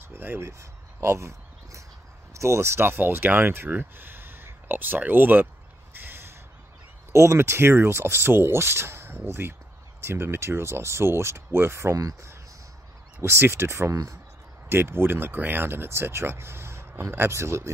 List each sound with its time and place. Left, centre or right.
0.1 s speech: right
6.0 s a sound: right
7.1 s speech: right
12.0 s speech: right
13.2 s speech: right